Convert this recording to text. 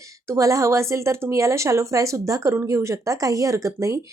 तुम्हाला हवं असेल तर तुम्ही याला शॅलो फ्रायसुद्धा करून घेऊ शकता, काही हरकत नाही.